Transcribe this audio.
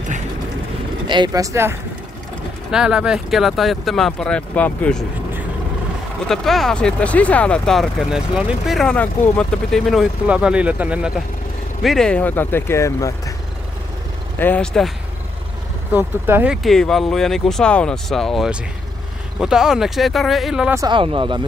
Eipä sitä näillä vehkeillä taida tämän parempaan pysyttyä. Mutta pääasia, että sisällä tarkenee. Sillä on niin pirhanan kuuma, että piti minun tulla välillä tänne näitä videoita tekemään. Että eihän sitä tuntuu tää hikivalluja niinku saunassa oisi. Mutta onneksi ei tarvitse illalla saunaa.